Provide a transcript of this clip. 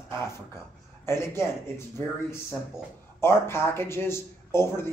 Africa. And again, it's very simple. Our packages over the